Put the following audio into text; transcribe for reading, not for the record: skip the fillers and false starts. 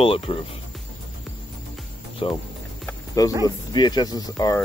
Bulletproof. So those are the VHSs are